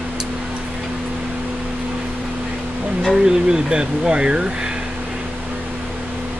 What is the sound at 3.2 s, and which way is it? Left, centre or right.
Speech, centre.